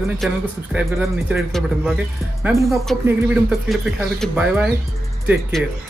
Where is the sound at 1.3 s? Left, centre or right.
Centre.